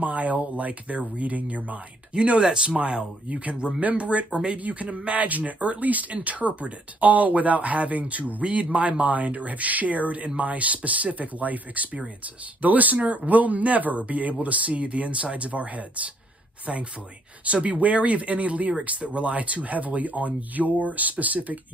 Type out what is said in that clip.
Smile like they're reading your mind. You know that smile. You can remember it, or maybe you can imagine it, or at least interpret it, all without having to read my mind or have shared in my specific life experiences. The listener will never be able to see the insides of our heads, thankfully. So be wary of any lyrics that rely too heavily on your specific